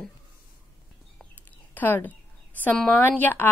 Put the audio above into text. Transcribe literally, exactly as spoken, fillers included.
Third, सम्मान या।